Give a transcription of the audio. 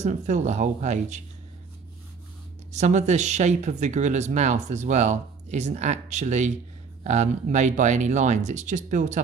Doesn't fill the whole page. Some of the shape of the gorilla's mouth as well isn't actually made by any lines. It's just built up.